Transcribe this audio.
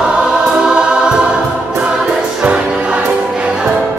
Gonna shine a light together.